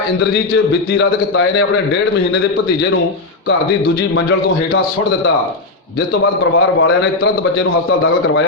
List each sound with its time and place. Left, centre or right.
0.2 s a man's voice: left
3.8 s a man's voice: left
6.4 s a man's voice: left